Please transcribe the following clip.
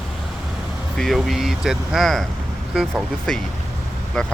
CRV Gen 5 เครื่อง 2.4 นะครั